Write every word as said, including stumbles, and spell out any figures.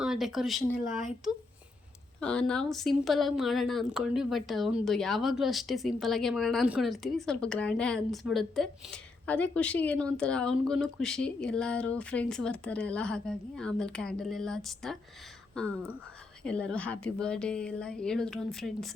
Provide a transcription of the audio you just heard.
Decoration ಎಲ್ಲ ಆಯಿತು. ನಾವು ಸಿಂಪಲಾಗಿ ಮಾಡೋಣ ಅಂದ್ಕೊಂಡ್ವಿ, ಬಟ್ ಒಂದು ಯಾವಾಗಲೂ ಅಷ್ಟೇ ಸಿಂಪಲಾಗೆ ಮಾಡೋಣ ಅಂದ್ಕೊಂಡಿರ್ತೀವಿ, ಸ್ವಲ್ಪ ಗ್ರ್ಯಾಂಡೇ ಅನಿಸ್ಬಿಡುತ್ತೆ. ಅದೇ ಖುಷಿ ಏನೋ ಒಂಥರ, ಅವ್ನಿಗೂ ಖುಷಿ, ಎಲ್ಲರೂ ಫ್ರೆಂಡ್ಸ್ ಬರ್ತಾರೆ ಅಲ್ಲ, ಹಾಗಾಗಿ. ಆಮೇಲೆ ಕ್ಯಾಂಡಲ್ ಎಲ್ಲ ಹಚ್ತಾ ಎಲ್ಲರೂ ಹ್ಯಾಪಿ ಬರ್ಡೇ ಎಲ್ಲ ಹೇಳಿದ್ರು ಅವ್ನ ಫ್ರೆಂಡ್ಸ್.